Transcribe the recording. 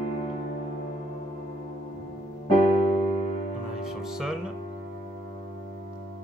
On arrive sur le sol.